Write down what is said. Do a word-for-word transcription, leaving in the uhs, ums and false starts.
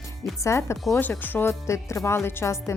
І це також, якщо ти тривалий час.